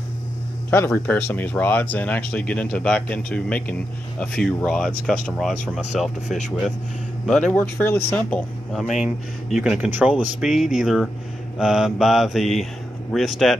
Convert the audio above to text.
Try to repair some of these rods and actually get back into making a few rods, custom rods for myself to fish with. But it works fairly simple. I mean, you can control the speed either by the rheostat.